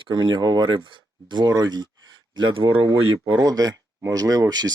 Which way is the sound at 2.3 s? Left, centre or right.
Right.